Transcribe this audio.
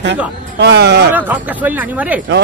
কি কয়? হয়, হয়, হয়। ঘপকে ছোৱালী নানিবা দেই।